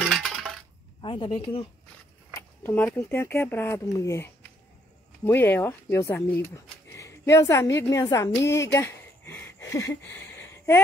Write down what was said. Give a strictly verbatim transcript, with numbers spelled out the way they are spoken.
Ai, ainda bem que não... Tomara que não tenha quebrado, mulher. Mulher, ó, meus amigos. Meus amigos, minhas amigas.